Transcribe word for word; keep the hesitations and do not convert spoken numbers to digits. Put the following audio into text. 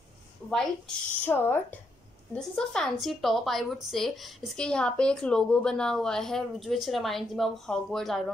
White shirt. This is a fancy top, I would say. इसके यहाँ पे एक लोगो बना हुआ है which reminds me of Hogwarts. I don't.